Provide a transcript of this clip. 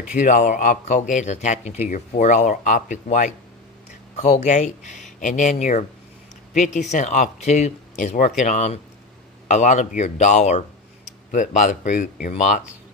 $2 off Colgate is attaching to your $4 Optic White Colgate. And then your 50 cent off 2 is working on a lot of your dollar foot by the fruit, your Mott's.